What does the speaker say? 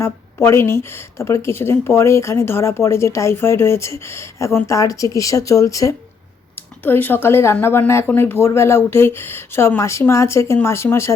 পড়েনি। তারপরে কিছুদিন পরে এখানে ধরা পড়ে যে টাইফয়েড হয়েছে, এখন তার চিকিৎসা চলছে। তো এই সকালে রান্নাবান্না এখন ওই ভোরবেলা উঠেই সব মাসিমা আছে, কিন্তু মাসিমার সাথে।